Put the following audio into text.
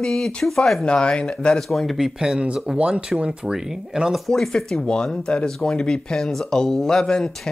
The 259, that is going to be pins 1, 2, and 3. And on the 4051, that is going to be pins 11, 10,